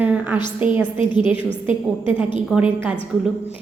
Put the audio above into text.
আস্তে আস্তে ধীরে সুস্থে করতে থাকি ঘরের কাজগুলো।